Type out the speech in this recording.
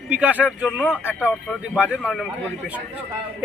বিকাশের জন্য একটা অর্থনৈতিক বাজেট মাননীয় মুখ্যমন্ত্রী পেশ করেছে।